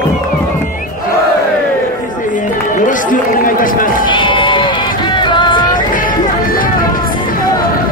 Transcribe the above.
よろしくお願いいたします。